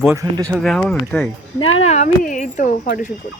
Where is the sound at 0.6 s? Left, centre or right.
Centre.